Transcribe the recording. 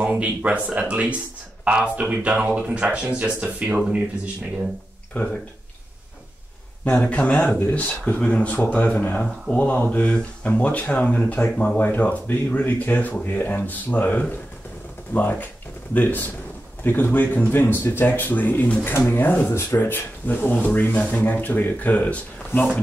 Long deep breaths at least after we've done all the contractions, just to feel the new position again. Perfect. Now to come out of this, because we're going to swap over now, all I'll do, and watch how I'm going to take my weight off. Be really careful here and slow, like this, because we're convinced it's actually in the coming out of the stretch that all the remapping actually occurs, not when